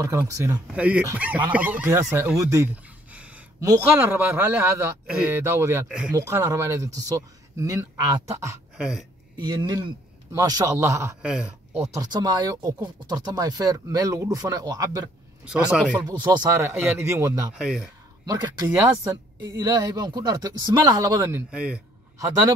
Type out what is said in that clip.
Kalan ku siinaa. Haye. Macnaa adoo qiyaasaya awooddayda. Muuqaalaan rabaa, raalli ahaada daawadayaal, muuqaalaan rabaa inaad idin tuso nin caata ah iyo nin maasha Allah ah oo tartamaayo, oo ku tartamaayo feer meel lagu dhufanayo oo cabir yani qof soo saaraya. Walba uu soo saaraya ayaan idiin wadnaa. Marka qiyaasan, Ilaahay baan ku dhartay, isma laha labada nin. Haddana.